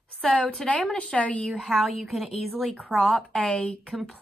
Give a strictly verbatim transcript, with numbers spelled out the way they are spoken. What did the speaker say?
So today I'm gonna show you how you can easily crop a complete